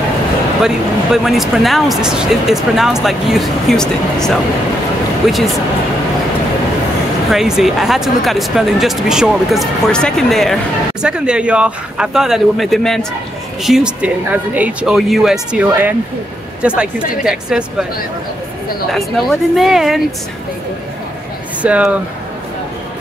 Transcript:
But when it's pronounced, it's pronounced like Houston, so, which is crazy. I had to look at the spelling just to be sure, because for a second there, y'all, I thought that they meant Houston, as in Houston, just like Houston, Texas, but that's not what it meant. So.